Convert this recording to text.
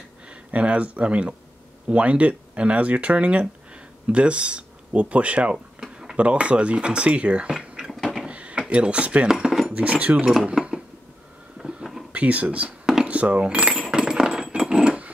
and wind it, and as you're turning it, this will push out. But also, as you can see here, it'll spin these two little pieces. So.